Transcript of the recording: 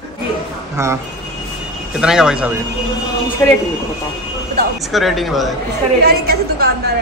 हाँ, कितने का भाई साहब ये? इसका रेट नहीं पता। बताओ। इसका रेट ही नहीं पता। इसका रेट यार, ये कैसे दुकानदार है?